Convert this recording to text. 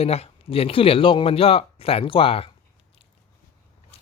นะเหรียญขึ้นเหรียญลงมันก็แสนกว่า